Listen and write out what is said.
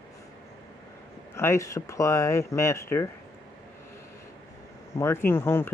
iSuppli Master, marking home